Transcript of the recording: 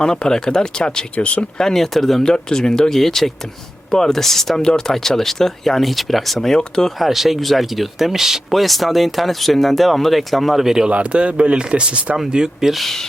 Ana para kadar kar çekiyorsun. Ben yatırdığım 400 bin Doge'yi çektim. Bu arada sistem 4 ay çalıştı. Yani hiçbir aksama yoktu. Her şey güzel gidiyordu demiş. Bu esnada internet üzerinden devamlı reklamlar veriyorlardı. Böylelikle sistem büyük bir